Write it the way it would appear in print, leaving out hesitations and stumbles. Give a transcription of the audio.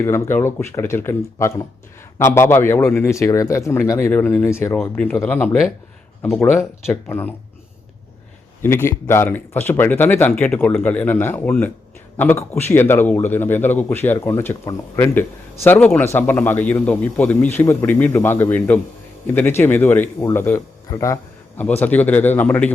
நமக்கு எவ்வளோ குஷி கிடச்சிருக்குன்னு பார்க்கணும். நான் பாபாவை எவ்வளோ நினைவு செய்கிறோம், எத்தனை மணி நேரம் இறைவனை நினைவு செய்கிறோம் அப்படின்றதெல்லாம் நம்மளே நம்ம கூட செக் பண்ணணும். இன்றைக்கி தாரணி ஃபஸ்ட்டு பாயிண்ட், தன்னை தான் கேட்டுக்கொள்ளுங்கள். என்னென்ன? 1, நமக்கு குஷி எந்த அளவு உள்ளது, நம்ம எந்த அளவுக்கு குஷியாக இருக்கோம்னு செக் பண்ணணும். 2, சர்வகுண சம்பன்னமாக இருந்தோம், இப்போது ஸ்ரீமத் படி மீண்டும் ஆக வேண்டும். இந்த நிச்சயம் எதுவரை உள்ளது? கரெக்டாக? நம்ம சத்தியுகத்தில் நம்ம நடிக்கும்.